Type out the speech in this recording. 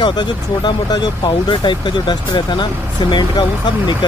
क्या होता है, जो छोटा मोटा जो पाउडर टाइप का जो डस्ट रहता है ना सीमेंट का, वो सब निकल।